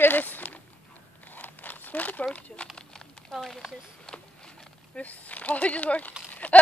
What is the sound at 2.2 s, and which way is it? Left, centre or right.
Speech, left.